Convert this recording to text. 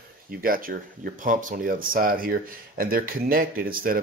You've got your pumps on the other side here, and they're connected instead of